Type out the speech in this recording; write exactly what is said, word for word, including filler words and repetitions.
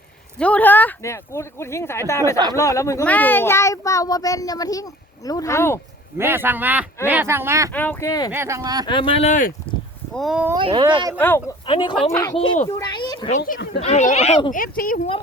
อยู่เถอะ เนี่ยกูกูทิ้งสายตาไปสามรอบแล้วมึงก็ไม่ดูอะ แม่ยายเป่ามาเป็นอย่ามาทิ้ง รู้ทัน เอ้า แม่สั่งมา แม่สั่งมา เอาโอเค แม่สั่งมา อ่ะมาเลย โอ้ย เออ ยาย เอ้าอันนี้ของมีครู ถ่ายคลิปอยู่ไหนถ่ายคลิปอยู่ไหน เอาเหรอ เอฟซีหัว